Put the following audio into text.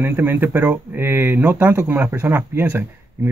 Pero no tanto como las personas piensan.